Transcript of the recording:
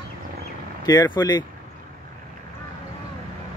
Carefully.